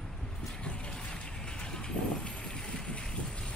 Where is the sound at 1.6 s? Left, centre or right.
Left.